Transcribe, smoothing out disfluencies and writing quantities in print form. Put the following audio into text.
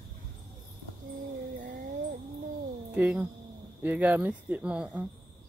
King, you got Mystic Mountain.